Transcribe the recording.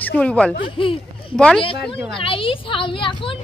কি বলবি বল, বল। আমি এখন।